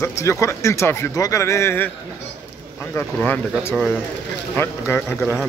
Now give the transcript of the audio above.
Tujye gukora interview, duhagarare hehe? Ahangaha ku ruhande gatoya. Hagarara hano.